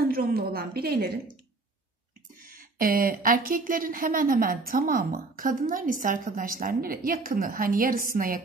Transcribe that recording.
Sendromlu olan bireylerin erkeklerin hemen hemen tamamı, kadınların ise arkadaşlar yakını, hani yarısına yakın.